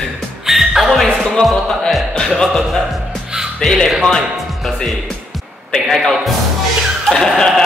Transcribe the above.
我明是讲我觉得诶，我觉得第一个 point 就是定爱够大。